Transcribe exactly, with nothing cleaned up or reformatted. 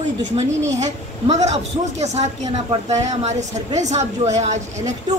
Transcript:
कोई दुश्मनी नहीं है, मगर अफसोस के साथ कहना पड़ता है हमारे सरपंच साहब जो है आज इलेक्टिव।